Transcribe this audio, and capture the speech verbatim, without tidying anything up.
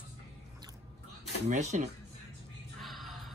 You're missing it.